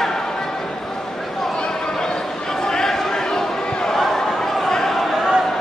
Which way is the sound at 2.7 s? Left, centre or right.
Centre.